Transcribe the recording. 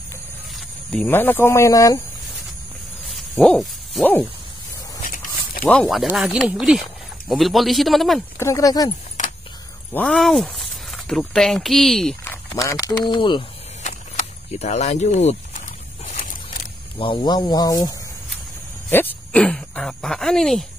Di mana kau mainan? Wow, wow. Wow, ada lagi nih. Widih, mobil polisi teman-teman. Keren, keren, keren. Wow, truk tangki. Mantul. Kita lanjut. Wow, wow, wow. Apaan ini?